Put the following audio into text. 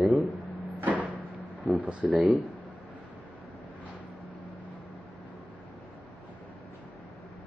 منفصلين.